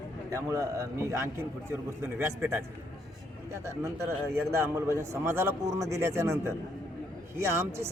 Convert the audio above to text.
त्यामुळं मी आणखीन खुर्चीवर बसलो नाही व्यासपीठाच्या. ते आता नंतर एकदा अंमलबजावणी समाजाला पूर्ण दिल्याच्या नंतर ही आमची.